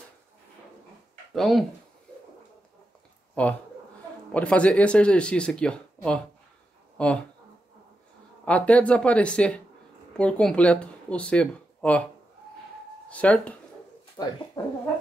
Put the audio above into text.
Então, ó, pode fazer esse exercício aqui, ó, ó, ó, até desaparecer por completo o sebo, ó, certo? Tá aí.